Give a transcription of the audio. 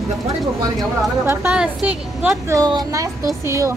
Papa, see, go to nice to see you.